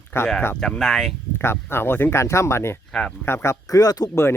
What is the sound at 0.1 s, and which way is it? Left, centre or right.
Speech, left.